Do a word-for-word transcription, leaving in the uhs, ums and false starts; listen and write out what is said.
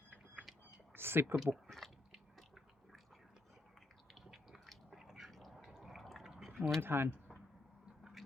สิบกระปุก เอาไว้ทาน